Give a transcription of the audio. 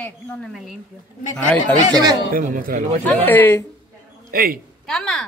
¿Dónde me limpio? Ay, está bicho. Ey. Ey. Cama.